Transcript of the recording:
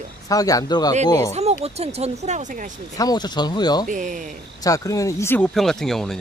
4억이 안 들어가고. 네네. 3억 5천 전후라고 생각하시면 돼요. 3억 5천 전후요? 네. 자, 그러면 25평 같은 경우는요?